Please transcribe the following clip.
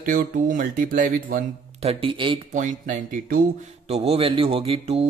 हो 2 multiply with 138.92, तो वो वैल्यू होगी 2।